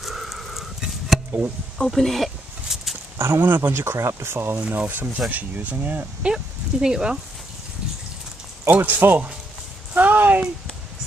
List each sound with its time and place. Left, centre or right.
0.0 s a sound: centre
3.2 s speech: right
3.4 s speech: right
3.9 s speech: right
4.6 s speech: right
6.2 s speech: centre
8.6 s speech: right